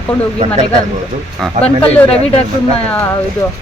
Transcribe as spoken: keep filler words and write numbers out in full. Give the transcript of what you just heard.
ಕರ್ಕೊಂಡು ಹೋಗಿ ಮನೆಗೆ. ಬನ್ಕಲ್ಲು ರವಿ ಡಾಕ್ಟರ್ ಇದು.